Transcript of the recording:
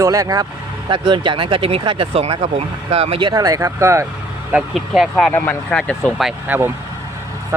โลแรกนะครับ ถ้าเกินจากนั้นก็จะมีค่าจัดส่งนะครับผมก็ไม่เยอะเท่าไหร่ครับ ก็เราคิดแค่ค่าน้ำมันค่าจัดส่งไปนะครับผม